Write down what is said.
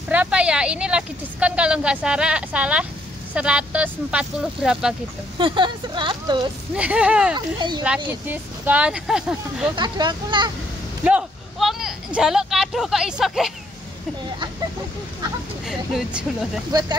Berapa ya? Ini lagi diskon kalau nggak salah 140 berapa gitu. 100. Lagi diskon. Gue kado aku lah. Loh, wong njaluk kado kok iso ke? Lucu loh. Buat.